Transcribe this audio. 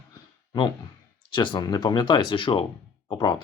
Ну, чесно, не пам'ятаю, якщо що, поправте.